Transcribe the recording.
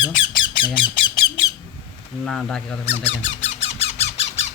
দেখেন না ডাকে কতক্ষণ দেখেন।